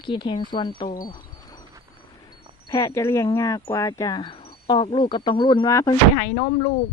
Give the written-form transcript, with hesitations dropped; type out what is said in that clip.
คิดเห็นส่วนโตว แพะจะเลี้ยงยากกว่าจ้ะ ออกลูกก็ต้องลุ้นว่าเพิ่นสิให้นมลูก